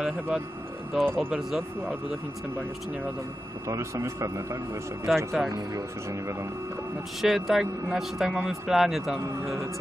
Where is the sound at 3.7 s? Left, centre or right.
Right.